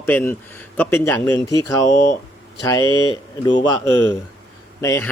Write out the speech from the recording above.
ก็เป็นอย่างหนึ่งที่เขาใช้ดูว่า ใน